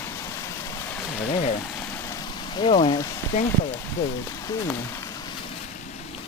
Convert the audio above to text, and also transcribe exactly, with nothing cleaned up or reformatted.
Over there. Ew, and it stinks like a sewage too.